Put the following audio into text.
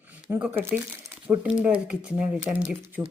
ఇంకొకటి పుట్టినరోజుకి ఇచ్చిన రిటర్న్ గిఫ్ట్.